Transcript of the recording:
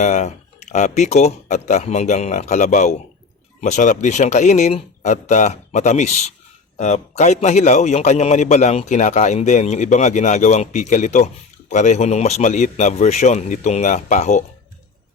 Piko at manggang kalabaw. Masarap din siyang kainin at matamis. Kahit na hilaw, yung kanyang manibalang kinakain din. Yung iba nga ginagawang pickle ito. Pareho nung mas maliit na version nitong paho.